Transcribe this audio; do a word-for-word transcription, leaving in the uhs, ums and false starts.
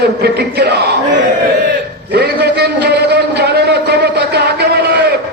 MP, ঠিক কিনা? দীর্ঘদিন জনগণ জানে না ক্ষমতা কাকে বলে।